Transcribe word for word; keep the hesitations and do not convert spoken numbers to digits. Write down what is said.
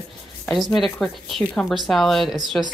I just made a quick cucumber salad. It's just